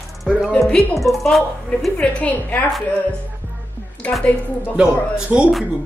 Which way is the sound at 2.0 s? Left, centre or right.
Centre.